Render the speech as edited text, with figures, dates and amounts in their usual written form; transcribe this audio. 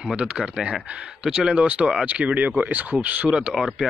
मदद करते हैं। तो चलें दोस्तों, आज की वीडियो को इस खूबसूरत और प्यारे।